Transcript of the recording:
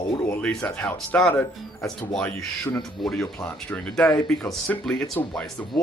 Or at least that's how it started, as to why you shouldn't water your plants during the day, because simply it's a waste of water.